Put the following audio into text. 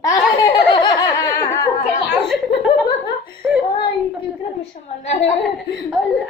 Ay, que creo que me llaman.